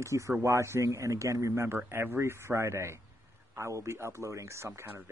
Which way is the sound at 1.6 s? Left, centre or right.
Right.